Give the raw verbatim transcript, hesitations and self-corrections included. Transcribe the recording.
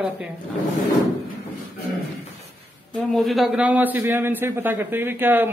कराते हैं। तो मौजूदा गाँववासी भी हैं, इनसे भी पता करते हैं कि क्या।